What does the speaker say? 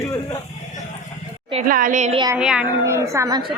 मार्केटला आलेली आहे आणि मी सामान.